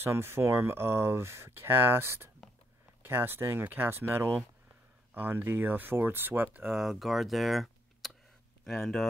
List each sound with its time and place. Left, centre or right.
0.0 s speech: right
6.7 s speech: centre